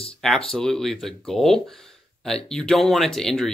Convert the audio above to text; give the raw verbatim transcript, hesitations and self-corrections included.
Absolutely the goal. Uh, you don't want it to injure